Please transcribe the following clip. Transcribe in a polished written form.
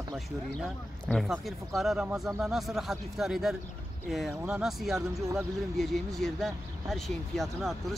Yaklaşıyor yine. Evet. Fakir fukara Ramazan'da nasıl rahat iftar eder, ona nasıl yardımcı olabilirim diyeceğimiz yerde her şeyin fiyatını arttırır.